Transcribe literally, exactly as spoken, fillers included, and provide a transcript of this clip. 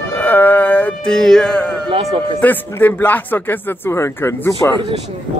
Äh, die, äh, das, dem Blasorchester zuhören können. Super.